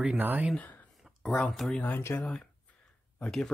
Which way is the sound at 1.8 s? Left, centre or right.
Left.